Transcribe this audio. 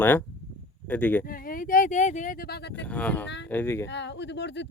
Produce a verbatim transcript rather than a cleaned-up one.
হ্যাঁ, এদিকে। হ্যাঁ, এই যে এই যে এই যে এই যে বাজার দেখতেছেন হ্যাঁ হ্যাঁ না? এইদিকে। হ্যাঁ, ওই যে মসজিদ।